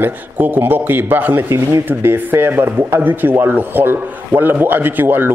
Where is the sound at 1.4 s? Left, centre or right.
Right.